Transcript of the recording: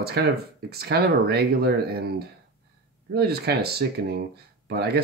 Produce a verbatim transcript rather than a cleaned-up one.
It's kind of it's kind of irregular and really just kind of sickening, but I guess.